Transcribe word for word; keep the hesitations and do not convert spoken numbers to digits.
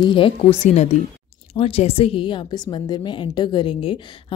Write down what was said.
है कोसी नदी। और जैसे ही आप इस मंदिर में एंटर करेंगे।